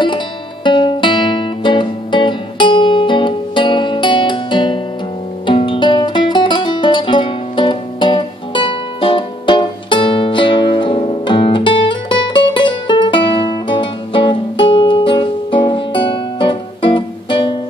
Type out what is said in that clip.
(no speech)